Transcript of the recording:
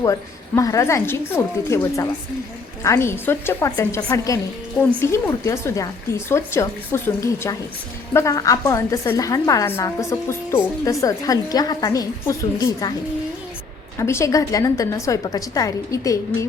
वर महाराजांची मूर्ती ठेवत जावा आणि स्वच्छ कॉटनच्या फडक्याने कोणतीही मूर्ती असू द्या, ती स्वच्छ पुसून घ्यायची आहे. बघा, आपण जसं लहान बाळांना कसं पुसतो तसंच हलक्या हाताने पुसून घ्यायचं आहे. अभिषेक घातल्यानंतर स्वयंपाकाची तयारी. इथे मी.